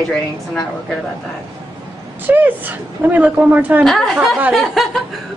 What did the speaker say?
Hydrating, because I'm not good about that. Jeez. Let me look one more time at this hot body.